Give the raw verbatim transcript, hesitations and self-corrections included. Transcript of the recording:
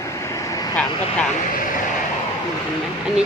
ถางกระถาง เห็นไหมอันนี้